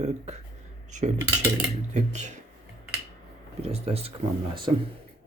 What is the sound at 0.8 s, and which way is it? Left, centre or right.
Cutlery, right.